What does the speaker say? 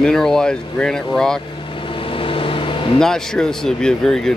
Mineralized granite rock. Not sure this would be a very good